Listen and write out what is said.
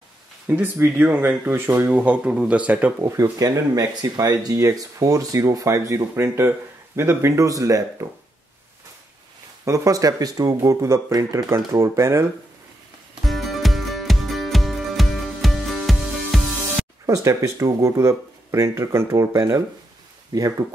In this video, I'm going to show you how to do the setup of your Canon Maxify GX4050 printer with a Windows laptop. Now the first step is to go to the printer control panel. First step is to go to the printer control panel. We have to